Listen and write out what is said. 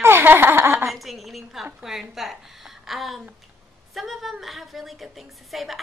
Commenting, eating popcorn, but some of them have really good things to say, but